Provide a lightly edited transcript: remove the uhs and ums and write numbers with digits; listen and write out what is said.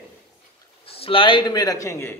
Slide में रखेंगे।